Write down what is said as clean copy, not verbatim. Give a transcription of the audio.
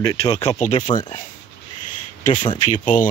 It to a couple different people.